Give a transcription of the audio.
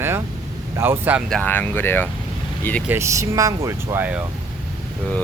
라오스 사람들 안 그래요. 이렇게 심한 걸 좋아해요.